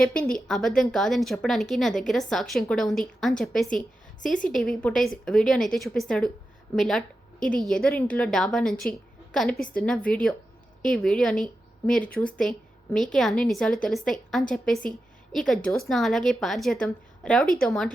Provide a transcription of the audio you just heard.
చెప్పింది అబద్ధం కాదని చెప్పడానికి నా దగ్గర సాక్ష్యం కూడా ఉంది అని చెప్పేసి సీసీటీవీ ఫుటేజ్ వీడియోనైతే చూపిస్తాడు. మిలాట్, ఇది ఎదురింట్లో డాబా నుంచి కనిపిస్తున్న వీడియో. ఈ వీడియోని మీరు చూస్తే మీకే అన్ని నిజాలు తెలుస్తాయి అని చెప్పేసి ఇక జ్యోత్స్న అలాగే పారిజాతం రౌడీతో.